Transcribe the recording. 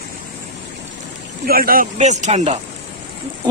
জলটা বেশ ঠান্ডা।